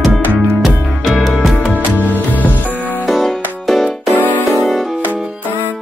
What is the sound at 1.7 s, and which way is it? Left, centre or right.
Music, right.